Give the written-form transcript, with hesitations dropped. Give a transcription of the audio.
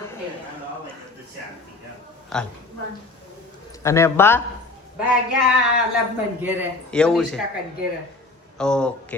હાલ. અને બા? બા ગયા લાભમાન ઘેરે. એવું છે. કાકાને ઘેરે. ઓકે.